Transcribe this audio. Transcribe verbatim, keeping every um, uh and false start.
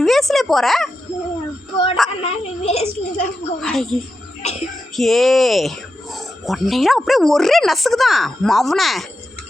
ரிவேர்ஸ்லேயே போகிற? போடா, நான் ரிவேர்ஸ்ல தான் போவேன். ஏ, உன்னையெல்லாம் அப்படியே ஒரே நசுக்கு தான் மவனை.